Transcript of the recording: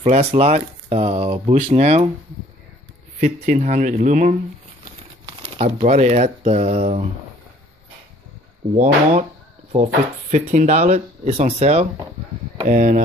Flashlight, Bushnel, 1500 aluminum. I bought it at the Walmart for $15. It's on sale, and